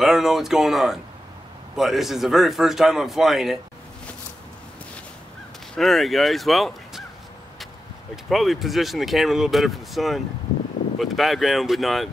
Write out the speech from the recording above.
I don't know what's going on, but this is the very first time I'm flying it. All right, guys, well, I could probably position the camera a little better for the sun, but the background would not